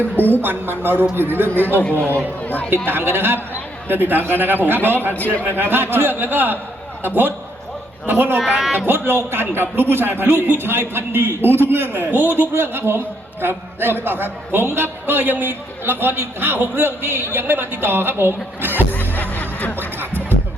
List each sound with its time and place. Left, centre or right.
0.0 s a man's voice: right
1.8 s speech: left
2.8 s a man's voice: right
5.1 s speech: left
5.4 s a man's voice: right
19.1 s music: left
19.7 s music: right